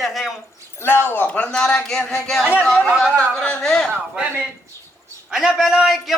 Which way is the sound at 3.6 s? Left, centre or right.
Centre.